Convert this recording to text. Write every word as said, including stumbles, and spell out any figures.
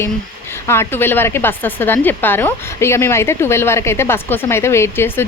Twelve వరకు bus వస్తుంది అని చెప్పారు. ఇక మేమైతే ట్వెల్వ్ వరకు అయితే బస్ కోసం అయితే వెయిట్ చేస్తూ.